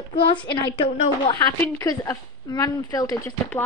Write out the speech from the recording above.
Gloss, and I don't know what happened because a random filter just applied.